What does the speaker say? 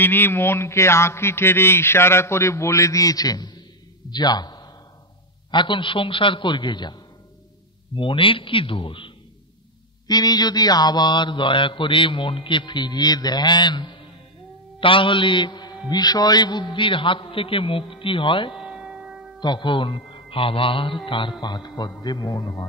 তিনি মনকে আঁকি ঠেরে ইশারা করে বলে দিয়েছেন, যা এখন সংসার করগে যা। মনের কি দোষ? তিনি যদি আবার দয়া করে মনকে ফিরিয়ে দেন, তাহলে বিষয় বুদ্ধির হাত থেকে মুক্তি হয়, তখন আবার তার পাদপদ্মে মন হয়।